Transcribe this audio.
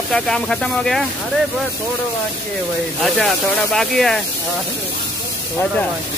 आपका काम खत्म हो गया? अरे बस थोड़ा बाकी है भाई। अच्छा, थोड़ा बाकी है। अच्छा।